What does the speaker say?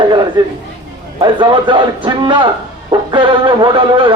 నడిచింది. 5 సంవత్సరాలు చిన్న ఒక్క రెండు మోటార్లు కూడా.